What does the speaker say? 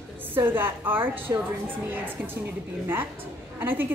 So that our children's needs continue to be met. And I think